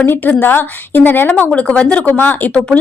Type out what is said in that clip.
பண்ணிட்டு இருந்தா இந்த நிலைமை உங்களுக்கு வந்திருக்குமா? இப்ப.